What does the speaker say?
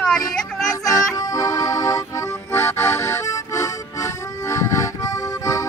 Карие глаза.